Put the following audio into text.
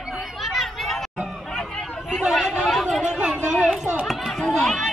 Xin mời các bạn cho đội văn phòng ra hỗ trợ trao giải.